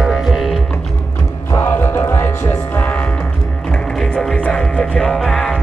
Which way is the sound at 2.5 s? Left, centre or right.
Left.